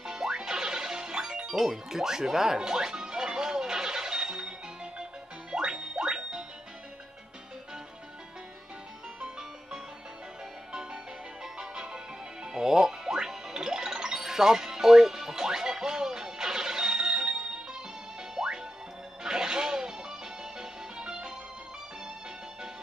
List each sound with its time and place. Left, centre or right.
0.0 s music: centre
10.7 s music: right